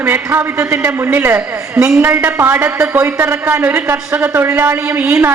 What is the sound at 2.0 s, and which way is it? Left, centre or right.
A man's voice, right.